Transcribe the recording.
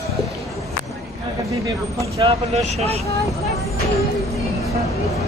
Kijk, hier weer een puntje apenlusjes.